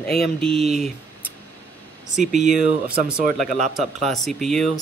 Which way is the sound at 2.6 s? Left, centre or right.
Right.